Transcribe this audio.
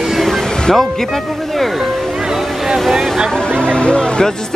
No, get back over there. Go just.